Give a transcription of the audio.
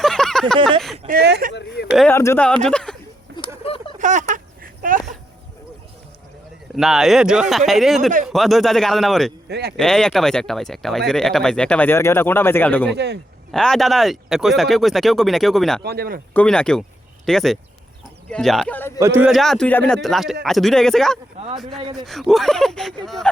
এই আর জুতা, আর জুতা না, এ রে ও ধরতে আছে গাড়া না পরে। এই একটা পাইছে, একটা পাইছে, একটা পাইছে রে, একটা পাইছে, একটা পাইছে। এবার কেউটা কোনটা পাইছে কালটা কমু। হ্যাঁ দাদা, কইস না, কেউ কইস না, কেউ কবি না, কেউ কবি না, কবি না কেউ, ঠিক আছে? যা, ও তুইও যা, তুই যাবি না লাস্টে। আচ্ছা, দুইটা হয়ে গেছে গা।